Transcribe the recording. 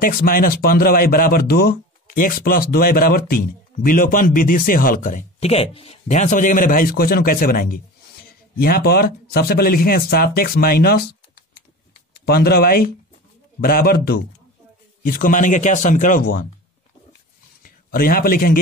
X minus 15y बराबर 2, x plus 2y बराबर 3, विलोपन विधि से हल करें। ठीक है, ध्यान समझिएगा मेरे भाई, इस क्वेश्चन को कैसे बनाएंगे। यहाँ पर सबसे पहले लिखेंगे 7x minus 15y बराबर 2, इसको मानेंगे क्या, समीकरण 1। और यहाँ पर लिखेंगे।